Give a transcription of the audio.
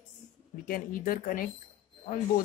We can either connect on both.